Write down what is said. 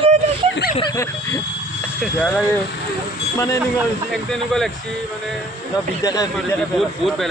বেয়া লাগে। মানে এনেকুৱা হৈছে। একদম এনেকুৱা লাগছি মানে। বহুত বহুত বেয়া।